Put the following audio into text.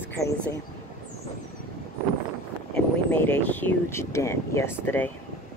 Crazy. And we made a huge dent yesterday.